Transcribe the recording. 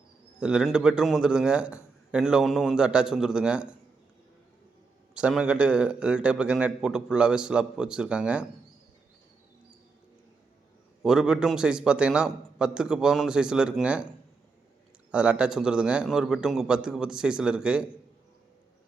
இதில் ரெண்டு பெட்ரூம் வந்துடுதுங்க. ரெண்டில் ஒன்று வந்து அட்டாச் வந்துடுதுங்க. செம்மங்கட்டு எல் டைப்பில் கிரனைட் போட்டு ஃபுல்லாகவே ஸ்லாப் வச்சுருக்காங்க. ஒரு பெட்ரூம் சைஸ் பார்த்தீங்கன்னா 10க்கு 11 சைஸில் இருக்குங்க. அதில் அட்டாச் வந்துடுதுங்க. இன்னொரு பெட்ரூமுக்கு 10க்கு 10 சைஸில் இருக்குது.